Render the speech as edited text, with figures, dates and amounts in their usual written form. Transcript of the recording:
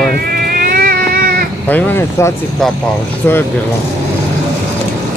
Pa Ivane, sad si kapao, što je bilo?